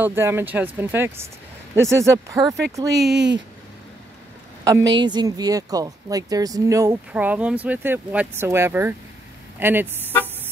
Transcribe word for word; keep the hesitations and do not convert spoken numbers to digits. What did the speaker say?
Damage has been fixed. This is a perfectly amazing vehicle. Like, there's no problems with it whatsoever. And it's